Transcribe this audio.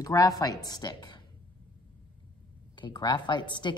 Graphite stick. Okay, graphite stick.